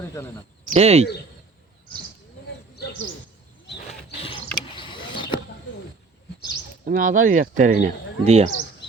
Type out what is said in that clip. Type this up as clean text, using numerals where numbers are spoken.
এই আমি আদারই রাখতে পারি না দিয়া।